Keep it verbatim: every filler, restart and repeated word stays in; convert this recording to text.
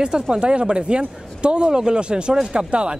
Estas pantallas aparecían todo lo que los sensores captaban.